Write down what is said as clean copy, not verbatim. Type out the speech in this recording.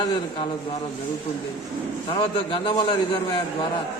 కాలువ ద్వారా జరుగుతుంది. తర్వాత గంధమల్ల రిజర్వాయర్ ద్వారా.